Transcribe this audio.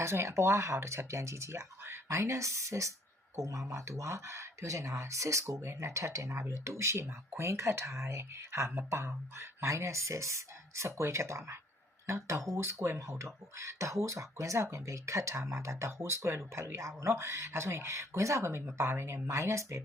ဒါဆိုရင်အပေါ်ကဟာကိုတစ်ချက်ပြန်ကြည့်ကြည့်ရအောင်။ -6 ကိုမှသူကပြောချင်တာ6ကိုပဲနှစ်ထပ်တင်ထားပြီးတော့သူ့အရှေ့မှာကွင်းခတ်ထားတဲ့ဟာမပါဘူး။ -6 square ဖြစ်သွားမှာနော်။ The whole square မဟုတ်တော့ဘူး။ The whole ဆိုတာကွင်းစကွင်းပိတ်ခတ်ထားမှသာ the whole square လို့ဖတ်လို့ရပါဘောနော်ဒါဆိုရင်ကွင်းစကွင်းပိတ်မပါဘဲနဲ့ minus ပဲ။